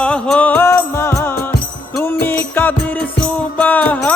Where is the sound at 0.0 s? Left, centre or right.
Centre.